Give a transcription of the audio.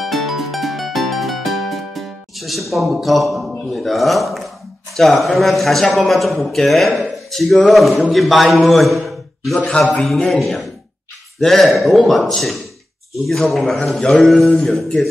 70번부터 합니다. 자, 그러면 다시 한 번만 좀 볼게. 지금 여기 bảy mươi 이거 다 VN이야. 네, 너무 많지. 여기서 보면 한 열 몇 개.